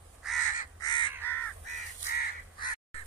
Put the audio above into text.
(no speech)